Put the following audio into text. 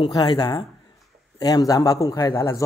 Công khai giá, em dám báo công khai giá là do.